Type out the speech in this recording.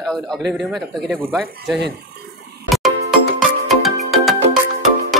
अगले वीडियो में, तब तक के लिए गुड बाय, जय हिंद।